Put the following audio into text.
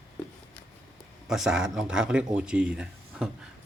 ภาษารองเท้าเขาเรียก OG นะ